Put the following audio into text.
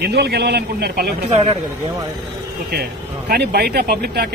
ఎందువల్ల గెలవాలనుకుంటున్నారు పల్లవి ప్రశాంత్? ఆడాడు కదా, గేమ్ ఆడాడు కదా. ఓకే, కానీ బయట పబ్లిక్ టాక్.